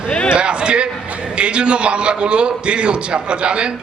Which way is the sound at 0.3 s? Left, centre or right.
Right.